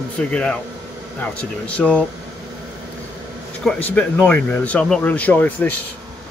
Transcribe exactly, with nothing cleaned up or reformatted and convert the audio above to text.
Figured out how to do it. So it's quite, it's a bit annoying really. So I'm not really sure if this